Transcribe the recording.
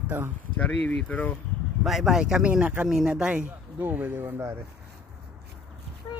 Ci arrivi però. Vai, vai, cammina, cammina, dai. Dove devo andare?